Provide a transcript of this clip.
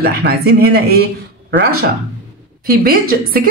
لا، إحنا عايزين هنا إيه؟ رشا. في page.